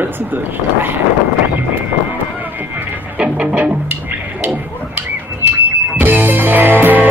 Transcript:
Lëtzebuerg.